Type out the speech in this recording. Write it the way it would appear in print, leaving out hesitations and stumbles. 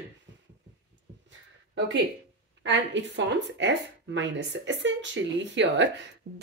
Okay, and it forms F minus. So essentially here,